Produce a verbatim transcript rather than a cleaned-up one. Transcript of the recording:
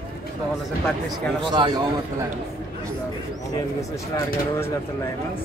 Xudo xohlasa, поддержка ni Ishlarga omad tilaymiz. Kelgusi ishlarga rivojlar tilaymiz.